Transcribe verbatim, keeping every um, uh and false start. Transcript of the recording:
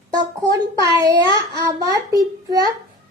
তখন পায়রা আবার পিঁপড়া।